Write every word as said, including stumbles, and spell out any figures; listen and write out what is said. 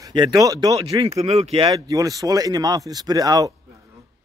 Yeah, don't don't drink the milk, yeah? You want to swallow it in your mouth and spit it out.